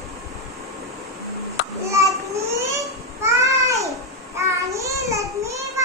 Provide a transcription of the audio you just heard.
Lakshmi Bai, Rani Lakshmi.